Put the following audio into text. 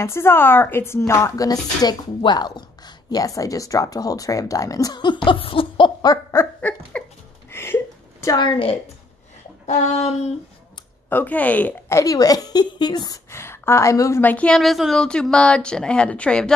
Chances are it's not going to stick well. Yes, I just dropped a whole tray of diamonds on the floor. Darn it. Okay, anyways, I moved my canvas a little too much and I had a tray of